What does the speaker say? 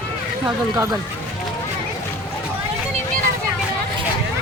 Goggle goggle.